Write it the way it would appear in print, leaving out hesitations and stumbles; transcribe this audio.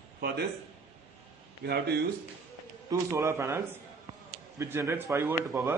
For this, we have to use two solar panels which generates 5 volt power.